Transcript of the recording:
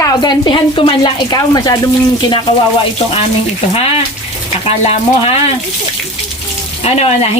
Gantihan ko man lang ikaw, masyado mong kinakawawa itong aming ito, ha? Akala mo, ha? Ano, na?